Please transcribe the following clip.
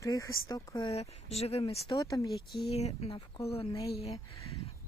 Прихисток живим істотам, які навколо неї.